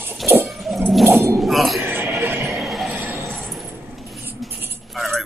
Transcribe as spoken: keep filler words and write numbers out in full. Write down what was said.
Oh. All right, right.